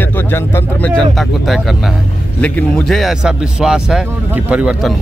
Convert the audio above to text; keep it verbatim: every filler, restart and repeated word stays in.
तो जनतंत्र में जनता को तय करना है, लेकिन मुझे ऐसा विश्वास है कि परिवर्तन।